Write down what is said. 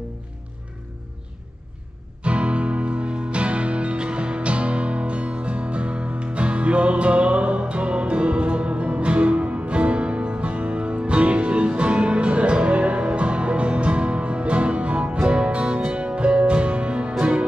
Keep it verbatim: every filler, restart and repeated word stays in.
Your love, O Lord, reaches to the heavens.